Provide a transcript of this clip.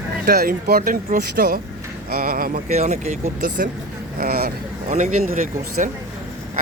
একটা ইম্পর্টেন্ট প্রশ্ন আমাকে অনেকেই করতেছেন আর অনেকদিন ধরে করছেন।